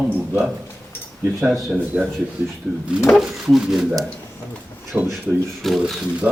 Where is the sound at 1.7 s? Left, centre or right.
Centre.